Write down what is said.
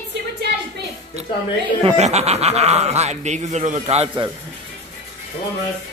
Sit with Daddy, babe. Good job, Nathan. Nathan doesn't know the concept. Come on, Russ.